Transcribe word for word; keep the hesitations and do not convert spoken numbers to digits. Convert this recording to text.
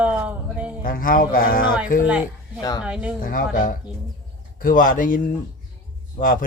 บ่ได้ ทางเฮาก็ จักหน่อย คือ พุ่นแหละเฮ็ดหน่อยหนึง ทางเฮาก็ พอได้กิน คือว่าได้ยินว่าเพิ่น